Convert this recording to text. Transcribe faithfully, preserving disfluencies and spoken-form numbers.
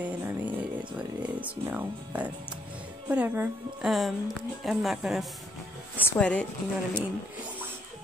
I mean, it is what it is, you know, but whatever. Um, I'm not gonna f- sweat it, you know what I mean?